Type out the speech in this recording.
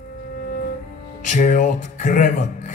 Че е от Кремък.